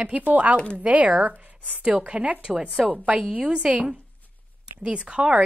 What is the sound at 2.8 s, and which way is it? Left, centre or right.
Speech, right.